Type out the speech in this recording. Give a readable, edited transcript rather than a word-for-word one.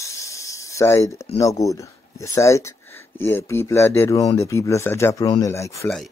Side no good. You sight? Yeah, people are dead round, the people are drop round there like fly.